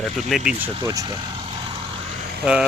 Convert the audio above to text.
Тут не більше точно.